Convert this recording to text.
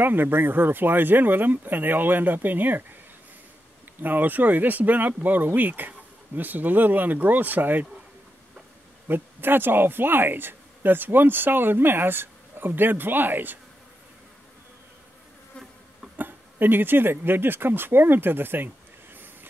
Come, they bring a herd of flies in with them, and they all end up in here. Now I'll show you, this has been up about a week. This is a little on the gross side, but that's all flies. That's one solid mass of dead flies. And you can see that they just come swarming to the thing.